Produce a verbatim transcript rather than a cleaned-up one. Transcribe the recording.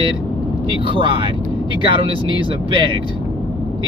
He cried. He got on his knees and begged.